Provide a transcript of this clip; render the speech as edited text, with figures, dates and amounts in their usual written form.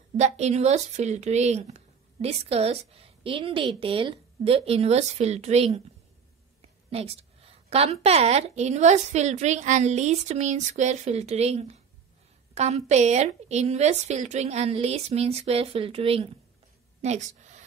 The inverse filtering. Discuss in detail the inverse filtering. Next, compare inverse filtering and least mean square filtering. Compare inverse filtering and least mean square filtering. Next,